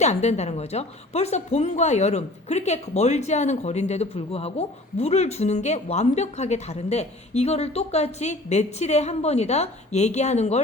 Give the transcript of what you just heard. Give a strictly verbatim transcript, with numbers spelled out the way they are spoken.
안 된다는 거죠. 벌써 봄과 여름 그렇게 멀지 않은 거리인데도 불구하고 물을 주는 게 완벽하게 다른데 이거를 똑같이 며칠에 한 번이다 얘기하는 걸.